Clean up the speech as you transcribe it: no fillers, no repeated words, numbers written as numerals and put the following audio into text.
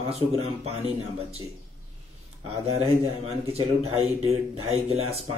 500 ग्राम पानी ना बचे, आधा रह जाए, मान के चलो 2.5 गिलास।